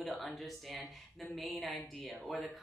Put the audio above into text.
To understand the main idea or the